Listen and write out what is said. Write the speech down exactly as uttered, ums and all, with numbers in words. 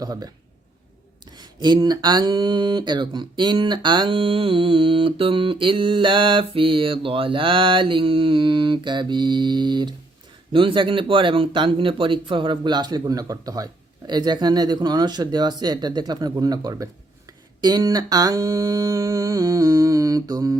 হবে। ইন আং এরকম, ইন আনতুম ইল্লা ফি দলালিন কাবীর। নুন সাকিনের পর এবং তানবিনের পর ইকফার হরফগুলো আসলে গুণনা করতে হয়। এই যেখানে দেখুন অনস্বর দেওয়া আছে, এটা দেখলে আপনার গুণনা করবেন। ইন আনতুম।